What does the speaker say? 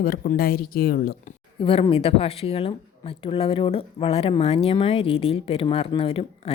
ഇവർക്കുണ്ടായിരിക്കുകയുള്ളൂ. ഇവർ മിതഭാഷികളും മറ്റുള്ളവരോട് വളരെ മാന്യമായ രീതിയിൽ പെരുമാറുന്നവരും.